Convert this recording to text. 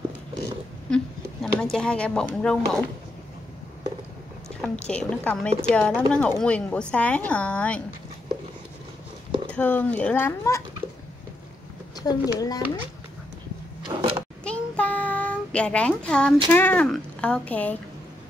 Ừ, nằm ở chị hai cái bụng ru ngủ. Không chịu, nó còn mê chơi lắm, nó ngủ nguyên buổi sáng rồi. Thương dữ lắm á. Thương dữ lắm. Tinh tang, gà rán thơm ha. Ok.